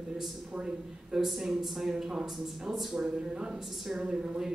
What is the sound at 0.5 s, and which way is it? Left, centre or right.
Speech, right.